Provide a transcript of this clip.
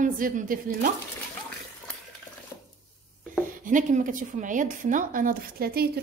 نزيد نضيف الماء. هنا كما كتشوفوا معايا ضفنا، أنا ضفت 3.